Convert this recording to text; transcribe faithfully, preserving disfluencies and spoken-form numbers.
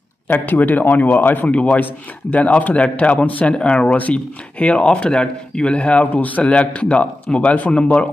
activated on your iPhone device. Then after that, tap on send and receive. Here after that, you will have to select the mobile phone number.